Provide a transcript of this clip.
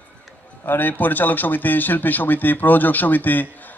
আর এই পরিচালক সমিতি, শিল্পী সমিতি, প্রযোজক সমিতি,